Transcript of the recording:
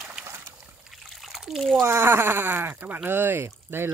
Wow, các bạn ơi, đây.